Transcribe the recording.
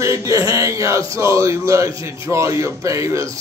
In the hangout, slowly listen to all your favorite.